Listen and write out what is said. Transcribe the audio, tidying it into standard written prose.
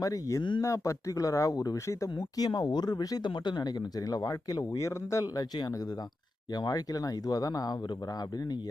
மாதிரி என்ன பர்டிகுலராக ஒரு விஷயத்த முக்கியமாக ஒரு விஷயத்தை மட்டும் நினைக்கணும், சரிங்களா? வாழ்க்கையில் உயர்ந்த லட்சியம் எனக்கு இதுதான், என் வாழ்க்கையில் நான் இதுவாக தான் நான் விரும்புகிறேன் அப்படின்னு நீங்கள்.